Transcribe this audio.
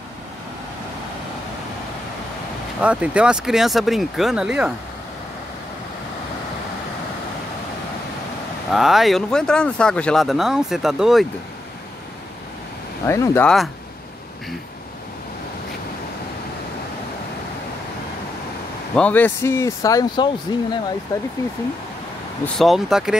Ó, tem até umas crianças brincando ali, ó. Ai, eu não vou entrar nessa água gelada não, você tá doido? Aí não dá. Vamos ver se sai um solzinho, né? Mas tá difícil, hein? O sol não tá querendo.